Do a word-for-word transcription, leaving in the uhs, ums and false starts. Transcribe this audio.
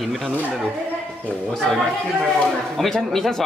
หินไปทางนู้นเลยดูโอ้โหสวยมาก อ๋อมีชั้นมีชั้นสอง